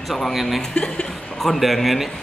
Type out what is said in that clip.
Sok kok ngene. Kok kondangan nih.